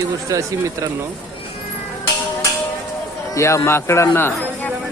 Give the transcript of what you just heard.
गोष्ट अशी मित्रांनो, या माकडांना.